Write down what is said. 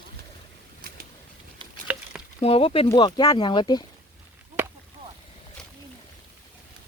หัวว่าเป็นบวกย่านอย่างวะติ